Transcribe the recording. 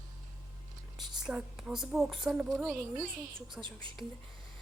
Like bazı boxlarla bu arada alabiliyorsunuz çok saçma bir şekilde.